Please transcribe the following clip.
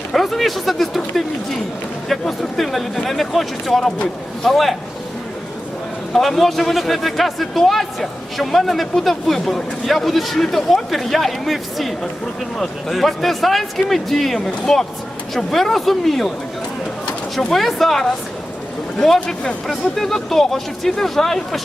Розумію, що це деструктивні дії. Як конструктивна людина, я не хочу цього робити. Але може виникнути така ситуація, що в мене не буде вибору. Я буду чинити опір, я і ми всі. Партизанськими діями, хлопці, щоб ви розуміли, що ви зараз можете призвести до того, що в цій державі.